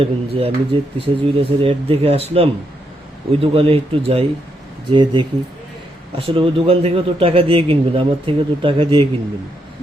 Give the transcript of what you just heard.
যে আমি যে তিশা জুয়েলার্সের অ্যাড দেখে আসলাম, ওই দোকানে একটু যাই, যেয়ে দেখি। আসলে ওই দোকান থেকে তো টাকা দিয়ে কিনবেন, আমার থেকে তো টাকা দিয়ে কিনবেন।